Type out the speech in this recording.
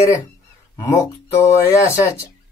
मुक्तो यश।